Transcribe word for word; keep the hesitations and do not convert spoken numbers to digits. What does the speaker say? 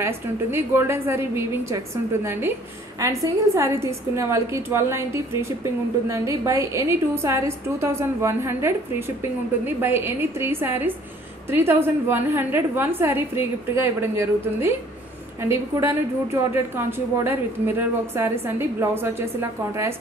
ఉంటుంది. Golden sari weaving checks ఉంటుందండి. And single sari తీసుకునే వాళ్ళకి twelve ninety free shipping ఉంటుందండి. Buy any two sarees two thousand one hundred free shipping ఉంటుంది. Buy any three sarees three thousand one hundred one saree free గిఫ్ట్గా ఇవ్వడం జరుగుతుంది. And ఇవి కూడాను jute georgette Kanchi border with mirror work sarees అండి. Blouse వచ్చేసి ఇలా contrast.